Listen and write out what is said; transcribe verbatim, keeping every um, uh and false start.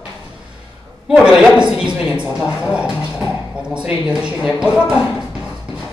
Ну, а вероятности не изменятся. Одна вторая, одна вторая. Поэтому среднее значение квадрата.